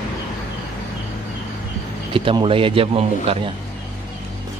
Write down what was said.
Kita mulai aja membongkarnya.